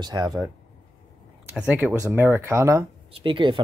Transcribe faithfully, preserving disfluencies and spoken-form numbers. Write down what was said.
Have it. I think it was Americana speaker, if I'm